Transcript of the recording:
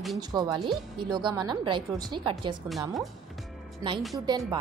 మగ్గించుకోవాలి. ఈలోగా మనం డ్రై ఫ్రూట్స్ని కట్ చేసుకుందాము. 9 to 10.